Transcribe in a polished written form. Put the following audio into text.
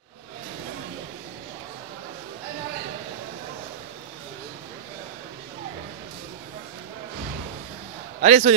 Allez Sonia.